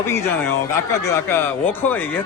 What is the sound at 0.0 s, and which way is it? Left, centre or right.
A man's voice, centre.